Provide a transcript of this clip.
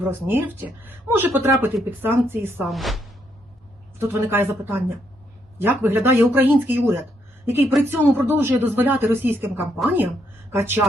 Роснефті може потрапити під санкції сам. Тут виникає запитання, як виглядає український уряд, який при цьому продовжує дозволяти російським компаніям качати